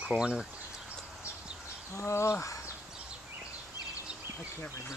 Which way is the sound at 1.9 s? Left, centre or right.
Left.